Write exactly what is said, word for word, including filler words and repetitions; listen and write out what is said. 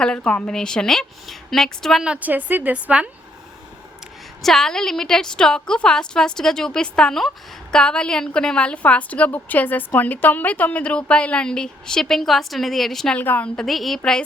Colour కాంబినేషనే. Next one వచ్చేసి this one. చాలా limited stock, fast ఫాస్ట్గా చూపిస్తాను. కావాలి అనుకునే వాళ్ళు ఫాస్ట్గా బుక్ చేసేసుకోండి. తొంభై తొమ్మిది రూపాయలు అండి. షిప్పింగ్ కాస్ట్ అనేది అడిషనల్గా ఉంటుంది. ఈ ప్రైస్.